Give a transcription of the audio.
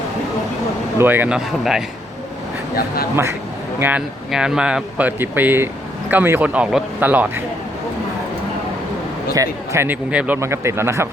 รวยกันเนาะคนไทย อย่าพลาด มางานมาเปิดกี่ปี ก็มีคนออกรถตลอด แค่นี้กรุงเทพรถมันก็ติดแล้วนะครับ